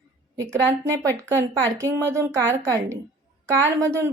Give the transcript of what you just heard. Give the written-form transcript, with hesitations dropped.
विक्रांतने पटकन पार्किंगमधून कार काढली. कारमधून.